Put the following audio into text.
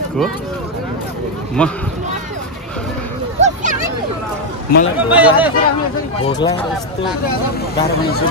को मलाई भोक लागेर यस्तो गाह्रो बनाइछु।